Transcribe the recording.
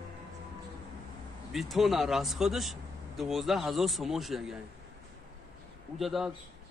Бетона расходаш 12 000 сомон шудагай. Уҷада.